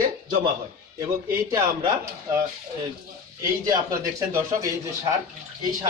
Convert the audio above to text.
জমা হয়। এবং এইটা আমরা এই যে আপনারা দেখছেন দর্শক, এই যে সার, এই সার।